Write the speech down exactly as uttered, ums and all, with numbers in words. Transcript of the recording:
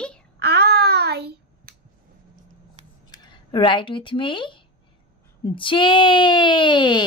I. Write with me. J.